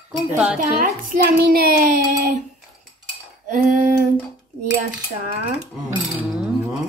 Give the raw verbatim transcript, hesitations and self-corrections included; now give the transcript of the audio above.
Cum faceți? Uitați, la mine uh, e așa. Mm-hmm.